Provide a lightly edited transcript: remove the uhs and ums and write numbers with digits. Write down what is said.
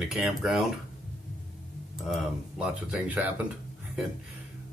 The campground, lots of things happened. And